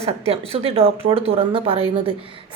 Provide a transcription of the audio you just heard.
സത്യം ശ്രുതി ഡോക്ടറോട് തുറന്ന് പറയുന്നത്.